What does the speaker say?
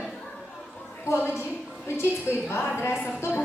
Коледжі, Кульчицької 2, адреса. Хто був